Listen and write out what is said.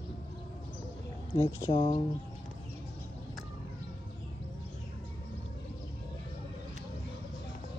នេះខ្យង។